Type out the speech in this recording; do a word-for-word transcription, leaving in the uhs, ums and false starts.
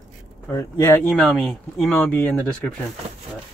Or yeah, email me. Email will be in the description. But.